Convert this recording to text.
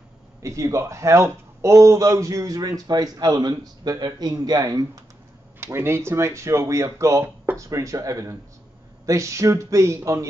If you've got health, all those user interface elements that are in game, we need to make sure we have got screenshot evidence. They should be on